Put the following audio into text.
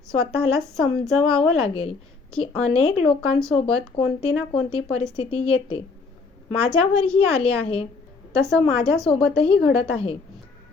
स्वतःला समजवावं लागेल की अनेक लोकांसोबत कोणती ना कोणती परिस्थिती येते. माझ्यावरही आली आहे. तसं माझ्यासोबतही घडत आहे.